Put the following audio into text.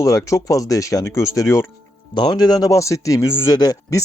Olarak çok fazla değişkenlik gösteriyor. Daha önceden de bahsettiğimiz üzere bir